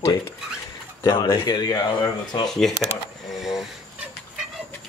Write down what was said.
Dick. Down there. You get over the top. Yeah. Like,